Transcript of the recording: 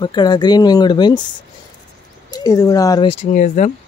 ఇక్కడ green winged beans, ఇది కూడా హార్వెస్టింగ్ చేద్దాం.